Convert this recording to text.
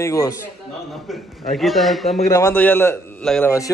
Amigos, aquí estamos grabando ya la grabación.